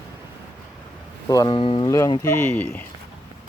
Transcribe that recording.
ส่วนเรื่องที่